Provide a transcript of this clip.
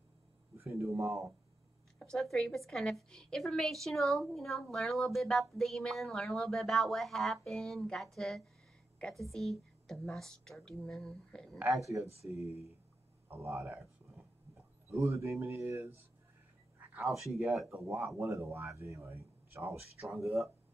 We finna do them all. Episode 3 was kind of informational, you know, learn a little bit about the demon, learn a little bit about what happened, got to see the master demon. And I actually got to see a lot, actually. Who the demon is, how she got the lot, one of the lives anyway. She all strung up.